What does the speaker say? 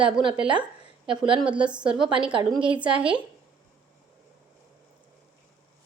दाबून आपल्याला या फुलांमधलं सर्व पाणी काढून घ्यायचं आहे.